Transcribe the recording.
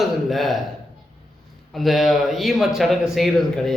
இல்லை, அந்த ஈமச்சடங்கு செய்கிறது கிடையாது.